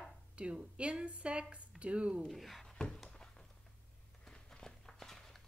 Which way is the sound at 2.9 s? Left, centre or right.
Centre.